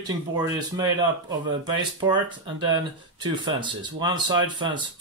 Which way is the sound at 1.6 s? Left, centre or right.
Centre.